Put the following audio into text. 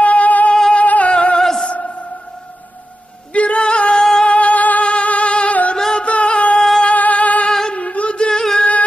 Bir anadan bu.